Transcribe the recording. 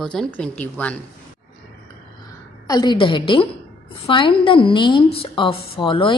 2021. I'll read the heading. Find the names of following.